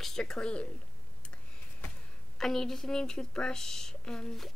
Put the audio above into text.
Extra clean. I needed a new toothbrush, and